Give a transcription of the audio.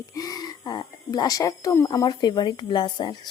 Blusher তো আমার favourite blusher.